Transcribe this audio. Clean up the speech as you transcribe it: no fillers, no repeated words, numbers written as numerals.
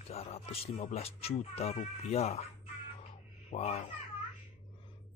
315 juta rupiah. Wow.